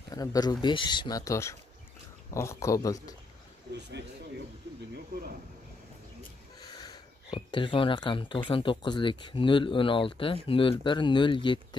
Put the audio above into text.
Mana 1.5 motor. Oq Cobalt. Xo'p, telefon raqami 99 016 01 07.